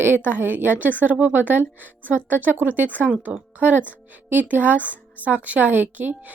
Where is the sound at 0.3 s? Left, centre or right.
Right.